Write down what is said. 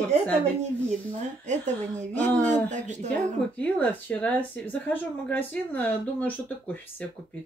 Этого не видно, этого не видно, так что... Я купила вчера, захожу в магазин, думаю, что-то кофе себе купить.